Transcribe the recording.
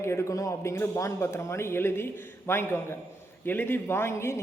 எடுக்கணும் அப்படிங்கிற பாண்ட் பத்திரம் மாதிரி எழுதி வாங்கிக்கோங்க. எழுதி வாங்கி.